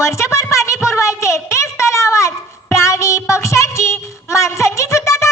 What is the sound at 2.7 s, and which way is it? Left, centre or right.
Music, left.